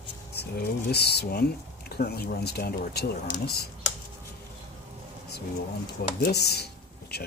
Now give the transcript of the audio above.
So this one currently runs down to our tiller harness. So we will unplug this, which I